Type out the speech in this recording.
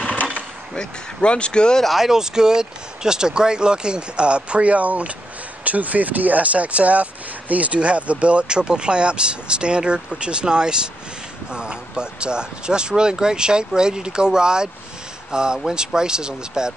Okay. Runs good, idles good, just a great looking pre-owned 250 SXF. These do have the billet triple clamps standard, which is nice. But just really in great shape, ready to go ride. Wind braces on this bad.